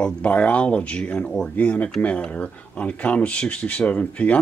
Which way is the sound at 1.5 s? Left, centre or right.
Left.